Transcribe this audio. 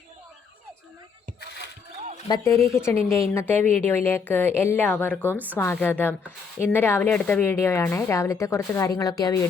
ബത്തേരി കിച്ചണിന്റെ ഇന്നത്തെ വീഡിയോയിലേക്ക് എല്ലാവർക്കും സ്വാഗതം. ഇന്ന് രാവിലെ എടുത്ത വീഡിയോയാണ്. രാവിലത്തെ കുറച്ച് കാര്യങ്ങളൊക്കെ.